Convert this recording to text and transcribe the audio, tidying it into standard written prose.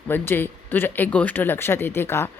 म्हणजे तुझ्या एक गोष्ट लक्षात येते का?